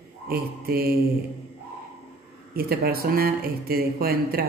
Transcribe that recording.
Y esta persona dejó de entrar.